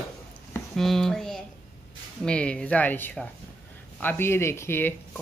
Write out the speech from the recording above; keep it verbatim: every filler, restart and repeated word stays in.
हम्म मैं जारिश का। अब ये देखिए।